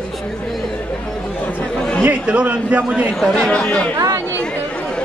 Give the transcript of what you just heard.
Niente, allora non diamo niente, arriva, arriva. Ah, niente.